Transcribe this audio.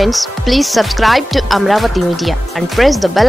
Friends, please subscribe to Amravati Media and press the bell